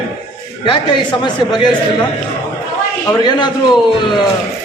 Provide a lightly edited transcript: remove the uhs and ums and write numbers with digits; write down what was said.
ಯಾಕೆ ಈ ಸಮಸ್ಯೆ ಬಗೆಹರಿಸಲಿಲ್ಲ? ಅವ್ರಿಗೇನಾದರೂ?